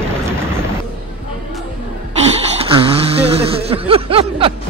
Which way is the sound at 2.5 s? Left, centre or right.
Centre.